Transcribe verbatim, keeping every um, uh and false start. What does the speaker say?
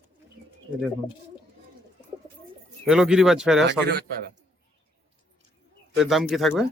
এই দেখুন, এগুলো গিরিবাজ পায়রা সবই। হ্যাঁ, গিরিবাজ পায়রা। তো এর দাম কি থাকবে?